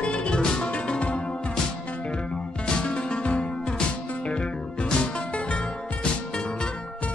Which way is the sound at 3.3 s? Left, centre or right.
Left.